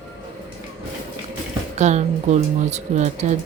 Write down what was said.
কারণ গোলমরিচ গুঁড়াটা।